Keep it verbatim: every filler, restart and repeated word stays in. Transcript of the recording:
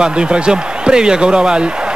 Infracción previa cobró Val.